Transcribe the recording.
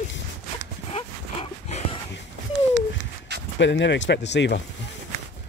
But they never expect this either.